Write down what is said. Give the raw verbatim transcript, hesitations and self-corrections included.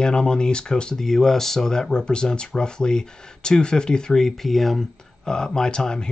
I'm on the east coast of the U S, so that represents roughly two fifty-three P M Uh, my time here.